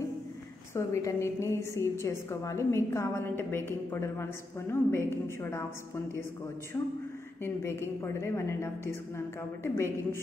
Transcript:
So వీటన్నిటిని sieve చేసుకోవాలి. మీకు కావాలంటే baking powder 1 spoon, baking soda half spoon తీసుకోవచ్చు. నేను బేకింగ్ పౌడరే 1.5 తీసుకున్నాను కాబట్టి బేకింగ్.